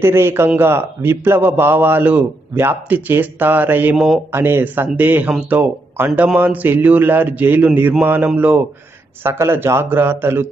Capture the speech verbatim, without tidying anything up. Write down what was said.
వ్యతిరేకంగా విప్లవ భావాలు వ్యాప్తి చేస్తారేమో అనే సందేహంతో అండమాన్ సెల్యులార్ జైలు నిర్మాణంలో సకల జాగ్రత్తలు.